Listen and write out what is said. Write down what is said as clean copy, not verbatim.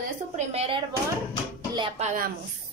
De su primer hervor le apagamos.